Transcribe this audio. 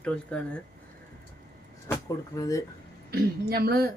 ാണ് കൊടുക്കുന്നത്. നമ്മൾ.